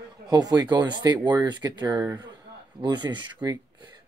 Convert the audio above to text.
Hopefully Golden State Warriors get their losing streak.